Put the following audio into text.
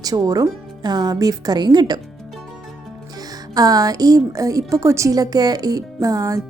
ചോറും ബീഫ് കറിയും കിട്ടും. ഇപ്പോൾ കൊച്ചിയിലൊക്കെ ഈ